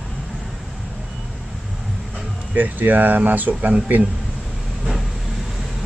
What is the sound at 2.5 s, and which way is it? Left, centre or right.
Speech, right.